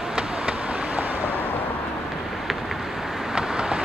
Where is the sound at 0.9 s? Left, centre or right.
Right.